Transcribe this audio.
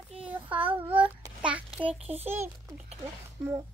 خواب دست کشی.